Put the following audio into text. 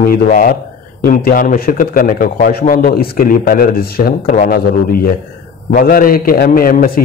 उम्मीदवार इम्तिहान में शिरकत करने का ख्वाहिशमंद हो, इसके लिए पहले रजिस्ट्रेशन करवाना ज़रूरी है। वाज़ेह रहे कि MA MSc।